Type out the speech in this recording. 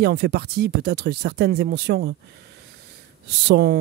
En fait partie, peut-être certaines émotions sont.